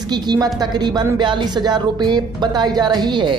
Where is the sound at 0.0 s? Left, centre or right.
Centre.